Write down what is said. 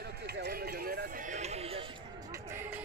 Que sea bueno, yo no era así, pero ella sí.